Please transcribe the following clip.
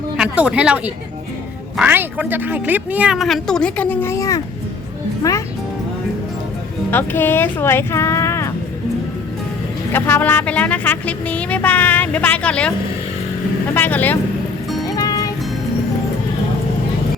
หันตูดให้เราอีก ไป คนจะถ่ายคลิปเนี่ย มาหันตูดให้กันยังไงอะมา โอเค สวยค่ะกะเพราลาไปแล้วนะคะ คลิปนี้ บ๊ายบาย บ๊ายบายก่อนเร็ว บ๊ายบายก่อนเร็ว บ๊ายบาย